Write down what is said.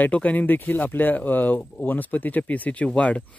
Cytokinin देखील आपल्या वनस्पतीच्या पेशीची वाढ.